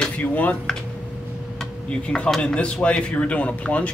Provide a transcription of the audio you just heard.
If you want, you can come in this way if you were doing a plunge